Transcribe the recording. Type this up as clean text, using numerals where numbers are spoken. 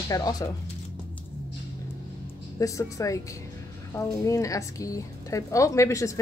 Pad also. This looks like Halloween-esque type. Oh, maybe it's just